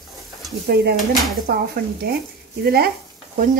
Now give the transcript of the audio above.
இப்போ இதை வந்து நான் அடுப்பை ஆஃப் பண்ணிட்டேன். இதில் கொஞ்சம்